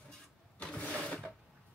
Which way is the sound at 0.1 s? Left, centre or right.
Centre.